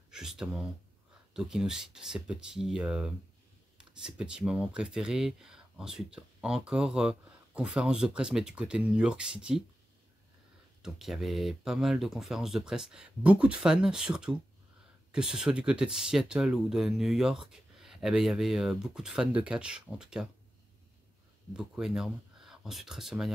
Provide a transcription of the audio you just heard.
Justement. Donc il nous cite ses petits moments préférés. Ensuite, encore conférence de presse, mais du côté de New York City. Donc il y avait pas mal de conférences de presse. Beaucoup de fans surtout. Que ce soit du côté de Seattle ou de New York. Eh ben, il y avait beaucoup de fans de catch, en tout cas. Beaucoup énorme. Ensuite, WrestleMania.